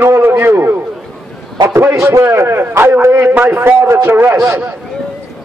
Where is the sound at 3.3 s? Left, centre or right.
Right.